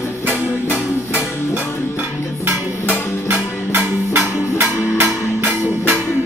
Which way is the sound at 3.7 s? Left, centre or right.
Right.